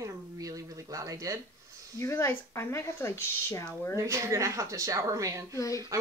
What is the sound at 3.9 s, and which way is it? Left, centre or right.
Speech, right.